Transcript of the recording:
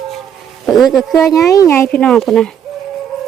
บักอึก็เครือใหญ่ใหญ่พี่น้องพุ่นนะ